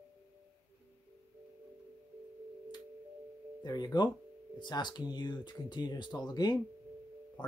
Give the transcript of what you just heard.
There you go. It's asking you to continue to install the game.